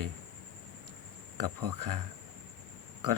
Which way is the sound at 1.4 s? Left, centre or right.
Right.